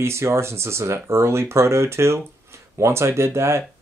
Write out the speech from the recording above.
VCR since this is an early Proto2. Once I did that,